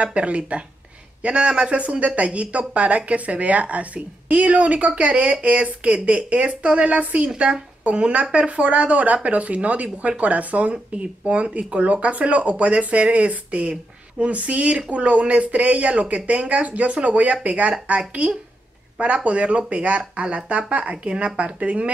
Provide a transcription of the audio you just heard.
Perlita. Ya nada más es un detallito para que se vea así. Y lo único que haré es que de esto de la cinta, con una perforadora, pero si no, dibujo el corazón y colócaselo, o puede ser un círculo, una estrella, lo que tengas. Yo se lo voy a pegar aquí para poderlo pegar a la tapa aquí en la parte de en medio.